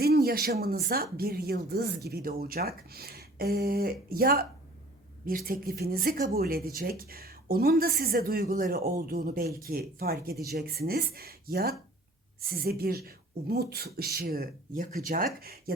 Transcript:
Yaşamınıza bir yıldız gibi doğacak. Ya bir teklifinizi kabul edecek, onun da size duyguları olduğunu belki fark edeceksiniz. Ya size bir umut ışığı yakacak ya.